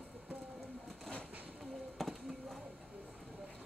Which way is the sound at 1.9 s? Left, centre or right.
Centre.